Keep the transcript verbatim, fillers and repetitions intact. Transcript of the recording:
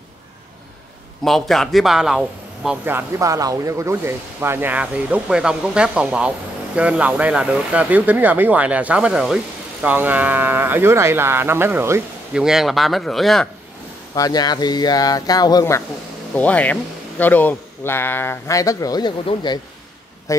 Một trệt với ba lầu, một trệt với ba lầu nha cô chú anh chị. Và nhà thì đúc bê tông cốt thép toàn bộ. Trên lầu đây là được tiếu tính ra mí ngoài là sáu mét rưỡi, còn ở dưới đây là năm mét rưỡi, chiều ngang là ba mét rưỡi ha. Và nhà thì cao hơn mặt của hẻm cao đường là hai tấc rưỡi nha cô chú anh chị. Thì